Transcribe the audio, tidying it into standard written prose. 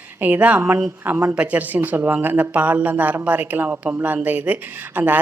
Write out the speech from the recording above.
இதுதான் அம்மன் பச்சரிசின்னு சொல்லுவாங்க. இந்த பாலில் அந்த அரம்பாரைக்கெல்லாம் வைப்போம்ல அந்த இது, அந்த.